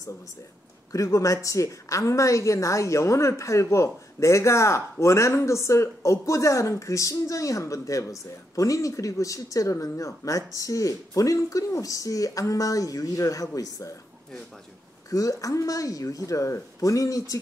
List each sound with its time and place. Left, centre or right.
0.9 s a woman's voice: left
15.0 s speech: left